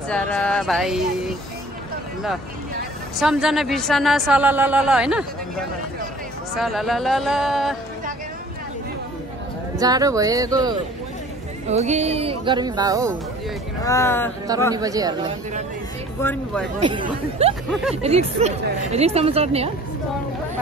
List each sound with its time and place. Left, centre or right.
0.1 s a woman's voice: centre
3.2 s a woman's voice: centre
6.5 s a woman's voice: centre
9.8 s a woman's voice: centre
13.8 s speech: centre
14.7 s a woman's voice: centre
16.2 s speech: centre
16.8 s a woman's voice: centre